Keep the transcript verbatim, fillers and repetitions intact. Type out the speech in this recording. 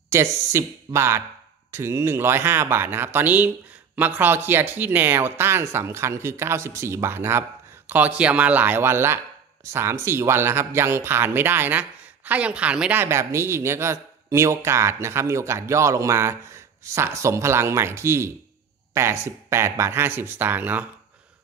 เจ็ดสิบ บาทถึง หนึ่งร้อยห้า บาทนะครับ ตอนนี้มาคลอเคลียร์ที่แนวต้านสำคัญคือ เก้าสิบสี่ บาทนะครับ คลอเคลียร์มาหลายวันละ สามสี่ วันแล้วครับ ยังผ่านไม่ได้นะ ถ้ายังผ่านไม่ได้แบบนี้อีกเนี่ยก็มีโอกาสนะครับ มีโอกาสย่อลงมา สะสมพลังใหม่ที่ แปดสิบแปดบาทห้าสิบสตางค์เนาะ